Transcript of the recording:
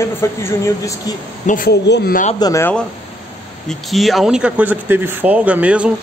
Foi que o Juninho disse que não folgou nada nela e que a única coisa que teve folga mesmo.